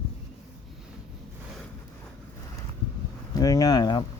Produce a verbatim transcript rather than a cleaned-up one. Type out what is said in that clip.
ง่ายๆนะครับ